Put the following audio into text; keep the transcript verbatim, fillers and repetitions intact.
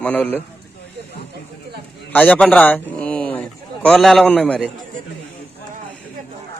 మనోళ్ళు. హాయ్ చెప్పండి రా. కూరలు ఎలా ఉన్నాయి మరి?